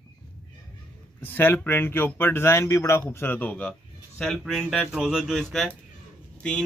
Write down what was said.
Self print के ऊपर design भी बड़ा खूबसूरत होगा। सेल्फ प्रिंट है, ट्राउजर जो इसका है 3।